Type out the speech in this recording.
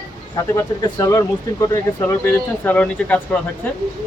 সাথে পাচ্ছেন একটা সালোয়ার, মুসলিম কটনের একটা সালোয়ার পেয়ে যাচ্ছেন, সালোয়ার নিচে কাজ করা থাকছে।